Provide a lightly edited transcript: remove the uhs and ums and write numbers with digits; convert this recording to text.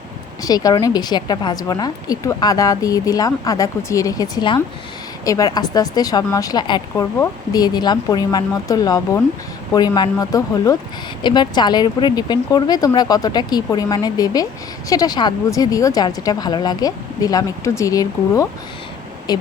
সেই কারণে বেশি একটা ভাজবো না। একটু আদা দিয়ে দিলাম, আদা কুচিয়ে রেখেছিলাম। এবার আস্তে আস্তে সব মশলা অ্যাড করব। দিয়ে দিলাম পরিমাণ মতো লবণ, পরিমাণ মতো হলুদ। এবার চালের উপরে ডিপেন্ড করবে তোমরা কতটা কী পরিমাণে দেবে, সেটা স্বাদ বুঝে দিও, যার যেটা ভালো লাগে। দিলাম একটু জিরের গুঁড়ো।